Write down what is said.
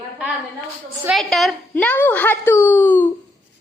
Sweater નવું હતું.